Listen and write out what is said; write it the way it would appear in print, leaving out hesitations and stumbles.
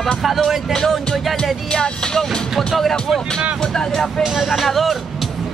Bajado el telón, yo ya le di acción. Fotógrafo, fotógrafo al ganador.